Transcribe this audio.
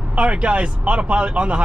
All right guys, autopilot on the